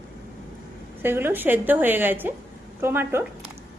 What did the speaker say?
সেগুলো সেদ্ধ হয়ে গেছে। টমেটোর।